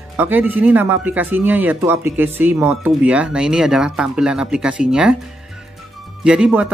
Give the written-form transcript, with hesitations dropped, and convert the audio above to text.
Oke, di sini nama aplikasinya yaitu aplikasi MoTube ya. Nah, ini adalah tampilan aplikasinya. Jadi buat